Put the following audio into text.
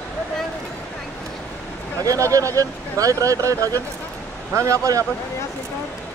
Again again again, right right right again ma'am, यहाँ पर, यहाँ पर।